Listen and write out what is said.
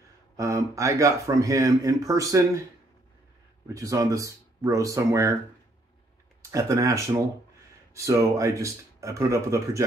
I got from him in person, which is on this row somewhere at the National. So I put it up with a projector.